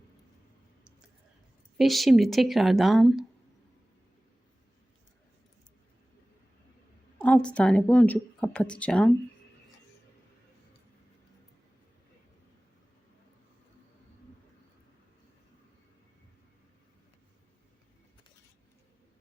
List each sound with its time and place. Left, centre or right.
1.8 s speech: centre
7.2 s speech: centre